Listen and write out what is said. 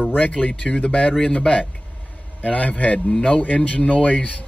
Directly to the battery in the back. And I have had no engine noise.